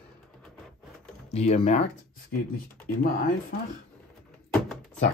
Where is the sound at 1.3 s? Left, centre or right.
Centre.